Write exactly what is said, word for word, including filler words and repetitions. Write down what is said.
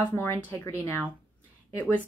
More integrity now. It was